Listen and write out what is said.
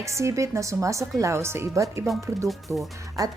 Exhibit na sumasaklaw sa iba't ibang produkto at